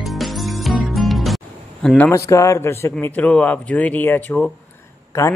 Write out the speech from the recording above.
નમસ્કાર દર્શક મિત્રો, આપ જોઈ રહ્યા છો. કાના.